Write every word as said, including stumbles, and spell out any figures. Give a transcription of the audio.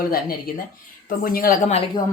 തന്നെ ഇരിക്കുന്നത്. ഇപ്പം കുഞ്ഞുങ്ങളൊക്കെ മലയ്ക്ക് പോകാൻ.